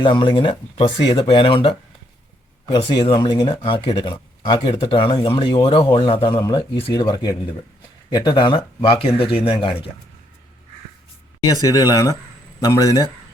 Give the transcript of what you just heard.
നമ്മളിങ്ങനെ പ്രസ് ചെയ്ത് പേന കൊണ്ട് പ്രസ് ചെയ്ത് നമ്മളിങ്ങനെ ആക്കിയെടുക്കണം. ആക്കിയെടുത്തിട്ടാണ് നമ്മൾ ഈ ഓരോ ഹോളിനകത്താണ് നമ്മൾ ഈ സീഡ് പറക്കി ഇടേണ്ടത്. ഇട്ടിട്ടാണ് ബാക്കി എന്തോ ചെയ്യുന്നത് ഞാൻ കാണിക്കാം. ഈ സീഡുകളാണ് നമ്മളിതിന്.